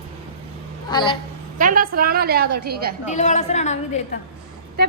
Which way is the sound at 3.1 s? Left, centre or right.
Left.